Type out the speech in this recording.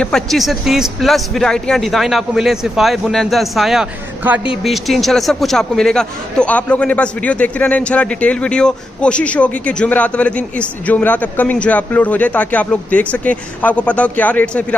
25 से 30 plus वैरायटियाँ design आपको मिले, सिफाए, बोनांजा, साया, खाडी, बीच टी, इंशाल्लाह सब कुछ आपको मिलेगा। तो आप लोगों ने बस वीडियो देखते रहना, इंशाल्लाह डिटेल वीडियो कोशिश होगी कि जुमेरात वाले दिन, इस जुमेरात अपकमिंग जो है अपलोड हो जाए, ताकि आप लोग देख सकें, आपको पता हो क्या रेट्स हैं। फिर।